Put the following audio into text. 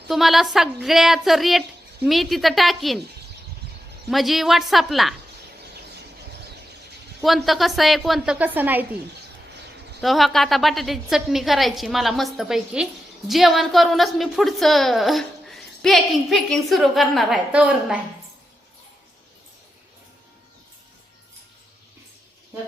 तुम्हाला सगळ्याचं रेट मी तिथं टाकीन, म्हणजे व्हॉट्सअपला कोणतं कसं आहे, कोणतं कसं नाही ती. तर हो का, आता बटाट्याची चटणी करायची मला मस्तपैकी. जेवण करूनच मी पुढचं पॅकिंग फेकिंग सुरू करणार आहे, तवर नाही.